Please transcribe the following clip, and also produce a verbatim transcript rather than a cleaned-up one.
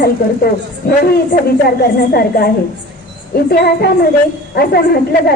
करतो, हेही इथं विचार करण्यासारखं आहे. इतिहासामध्ये असं म्हटलं जातं.